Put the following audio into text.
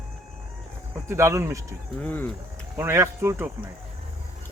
সত্যি দারুণ মিষ্টি, কোনো এক চুল টোক নাই।